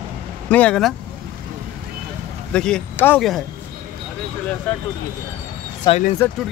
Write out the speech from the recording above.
नहीं आएगा ना? देखिए क्या हो गया है, अरे साइलेंसर टूट गया है। साइलेंसर टूट।